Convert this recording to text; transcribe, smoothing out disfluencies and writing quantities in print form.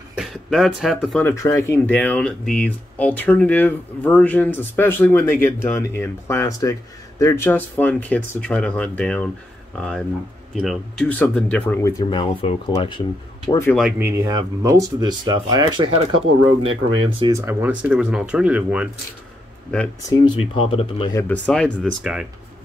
That's half the fun of tracking down these alternative versions, especially when they get done in plastic. They're just fun kits to try to hunt down and, you know, do something different with your Malifaux collection. Or if you're like me and you have most of this stuff. I actually had a couple of Rogue Necromancies. I want to say there was an alternative one that seems to be popping up in my head besides this guy.